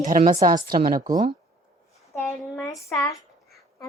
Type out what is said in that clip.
ధర్మశాస్త్రమునకు. ధర్మశాస్త్ర.